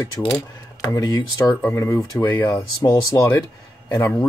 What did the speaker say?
Tool. I'm going to move to a small slotted, and I'm